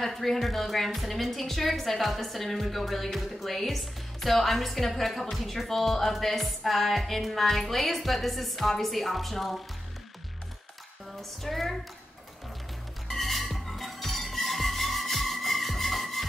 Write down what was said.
A 300 milligram cinnamon tincture because I thought the cinnamon would go really good with the glaze. So I'm just gonna put a couple tincture full of this in my glaze, but this is obviously optional. A little stir.